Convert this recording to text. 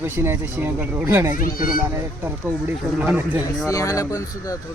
कशी न्यायचं, सिंहगड रोडला न्यायचं आणि फिरून आणायचं, टर्क उघडे करून आणायचं. सिंहाला पण सुद्धा.